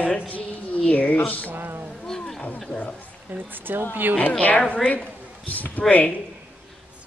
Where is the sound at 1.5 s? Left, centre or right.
Right.